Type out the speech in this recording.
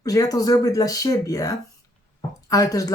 Że ja to zrobię dla siebie, ale też dla